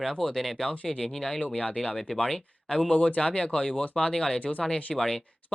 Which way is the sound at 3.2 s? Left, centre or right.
Left.